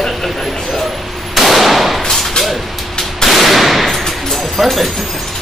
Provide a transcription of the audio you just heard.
Good. It's perfect.